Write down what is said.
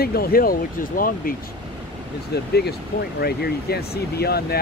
Signal Hill, which is Long Beach, is the biggest point right here. You can't see beyond that.